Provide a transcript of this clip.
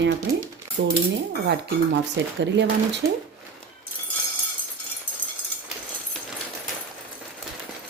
આપણે તોડીને વાટકીનું માપ સેટ કરી લેવાનું છે.